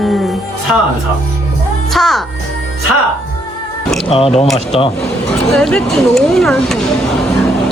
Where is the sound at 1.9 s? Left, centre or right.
Centre.